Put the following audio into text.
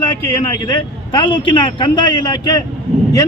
ಇಲಾಖೆ ಏನಾಗಿದೆ, ತಾಲೂಕಿನ ಕಂದಾಯ ಇಲಾಖೆ.